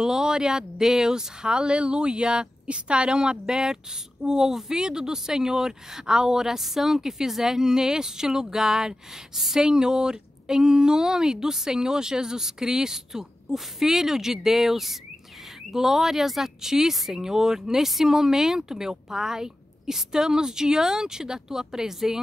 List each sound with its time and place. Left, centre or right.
0.0 s speech: centre